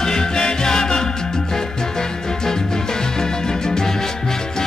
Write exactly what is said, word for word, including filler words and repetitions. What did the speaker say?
Así se llama.